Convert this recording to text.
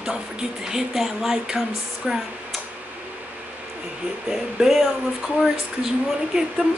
Don't forget to hit that like, comment, subscribe, and hit that bell, of course, because you want to get them